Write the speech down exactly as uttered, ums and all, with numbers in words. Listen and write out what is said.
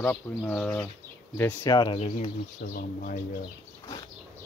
Până de seară, deci nu se va mai...